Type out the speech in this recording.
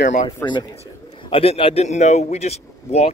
Jeremiah Freeman. I didn't know. We just walked.